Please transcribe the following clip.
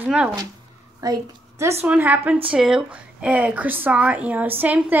Another one. Like, this one happened too. Croissant, you know, same thing.